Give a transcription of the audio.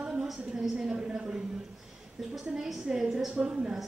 ¿No? Ese que tenéis ahí en la primera columna. Después tenéis tres columnas.